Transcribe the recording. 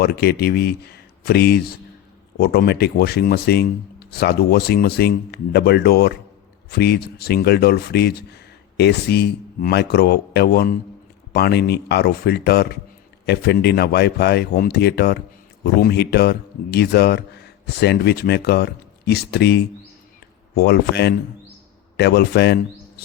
4K TV, fridge, automatic washing machine, સાદું washing machine, double door fridge, single door fridge, AC, micro oven, પાણીની આરો filter, એફએનડીના WiFi, home theatre, room heater, geyser, sandwich maker, ઇસ્ત્રી, wall fan, table fan.